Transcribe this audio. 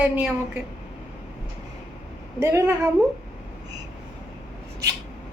দেয়নি আমাকে। দেবে না হামু?